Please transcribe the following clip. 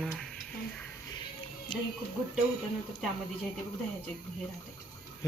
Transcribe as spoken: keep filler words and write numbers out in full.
दही खूप घट्ट होतं ना, तर त्यामध्ये जे आहे ते बघ दह्याचे हे राहते.